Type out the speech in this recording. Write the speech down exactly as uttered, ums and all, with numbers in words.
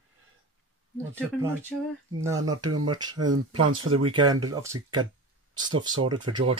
What's the Not doing plan? much, are we? No, not doing much. Um, plans for the weekend, obviously get stuff sorted for George.